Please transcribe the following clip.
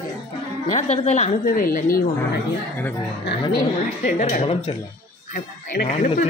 நேற்று எடுத்ததெல்லாம் அனுப்பவே இல்லை. நீ உன் பொண்டாட்டியும். எனக்கு நீ உன் பொண்டாட்டி ரெண்டு பேரும் உடம்பு சரியில்லை. எனக்கு அனுப்பவே.